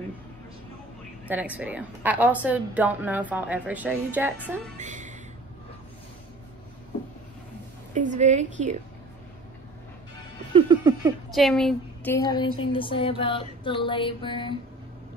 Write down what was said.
The next video. I also don't know if I'll ever show you Jackson. He's very cute. Jamie, do you have anything to say about the labor?